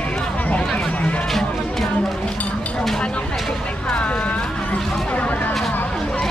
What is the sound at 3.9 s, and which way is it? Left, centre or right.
Music, left.